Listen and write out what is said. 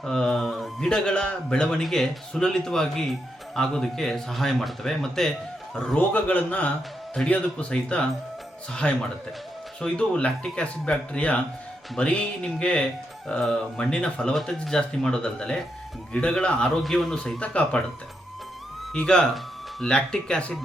ಗಿಡಗಳ ಬೆಳವಣಿಗೆ ಸುಲಲಿತವಾಗಿ ಆಗೋದಕ್ಕೆ ಸಹಾಯ ಮಾಡ್ತವೆ ಮತ್ತು ರೋಗಗಳನ್ನು ತಡೆಯೋದಕ್ಕೂ ಸಹಿತ ಸಹಾಯ ಮಾಡುತ್ತೆ. ಸೊ ಇದು lactic acid bacteria ಬರೀ ನಿಮಗೆ ಮಣ್ಣಿನ ಫಲವತ್ತತೆ ಜಾಸ್ತಿ ಮಾಡೋದಲ್ಲದೆ ಗಿಡಗಳ ಆರೋಗ್ಯವನ್ನು ಸಹಿತ ಕಾಪಾಡುತ್ತೆ. ಈಗ ಲ್ಯಾಕ್ಟಿಕ್ ಆಸಿಡ್.